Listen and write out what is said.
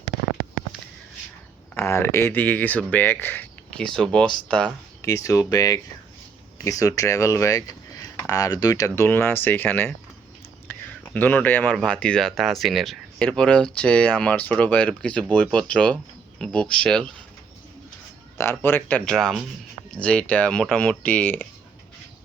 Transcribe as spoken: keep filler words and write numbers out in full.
আর এইদিকে কিছু ব্যাগ, কিছু বস্তা, কিছু ব্যাগ, কিছু ট্রাভেল ব্যাগ, আর দুইটা দোলনা আছে এখানে, দোনোটাই আমার ভাতিজা তাহসিনের। এরপরে হচ্ছে আমার ছোট ভাইয়ের কিছু বইপত্র, বুক শেলফ। তারপর একটা ড্রাম, যেটা মোটামুটি।